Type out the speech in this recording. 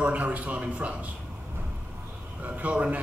And Harry's time in France. Cara now.